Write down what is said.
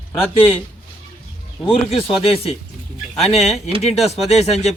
ప్రతి ఊరికి స్వదేశీ అనే ఇంటింటా స్వదేశీ అని చెప్పి.